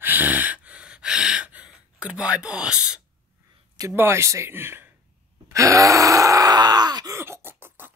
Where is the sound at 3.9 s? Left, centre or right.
Right.